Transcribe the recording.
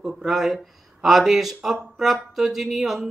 প্রায়। আদেশ অপ্রাপ্ত যিনি।